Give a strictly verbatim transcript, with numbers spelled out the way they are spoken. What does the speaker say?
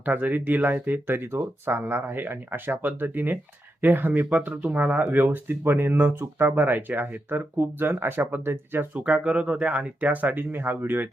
जरी दिला आहे ते तरी तो चालणार आहे. आणि अशा पद्धतीने हे हमीपत्र तुम्हाला व्यवस्थितपणे न चुकता भरायचे आहे. तर खूप जण अशा पद्धतीच्या चुका करत होत्या आणि त्यासाठीच मी हा व्हिडिओ.